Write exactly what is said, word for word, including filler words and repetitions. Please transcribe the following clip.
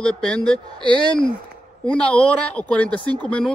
Depende. En una hora o cuarenta y cinco minutos.